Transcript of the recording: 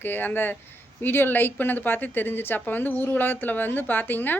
அந்த video like பண்ணது பார்த்து தெரிஞ்சிச்சு. அப்போ வந்து ஊர் உலகத்தில் வந்து பார்த்தீங்கன்னா.